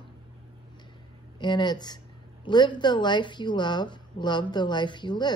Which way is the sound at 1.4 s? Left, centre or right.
Centre.